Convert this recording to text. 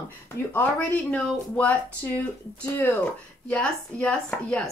You already know what to do. Yes, yes, yes.